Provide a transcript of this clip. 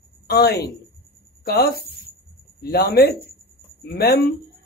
Ain, Kaf, Lamed, Mem.